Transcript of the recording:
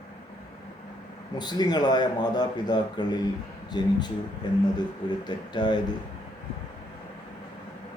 മുസ്ലിങ്ങളായ മാതാപിതാക്കളിൽ ജനിച്ചു എന്നത് ഒരു തെറ്റായത്.